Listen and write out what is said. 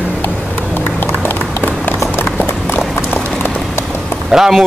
Ramu.